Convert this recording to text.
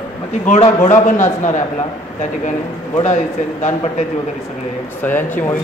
मग ती घोडा पण नाचणार आहे आपला त्या ठिकाणी, घोडा दिसेल, दानपट्ट्याची वगैरे सगळे. सयांची मोहीम.